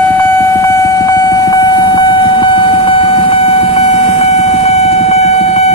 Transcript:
(no speech)